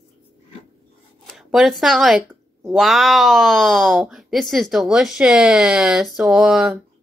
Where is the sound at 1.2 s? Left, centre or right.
Centre.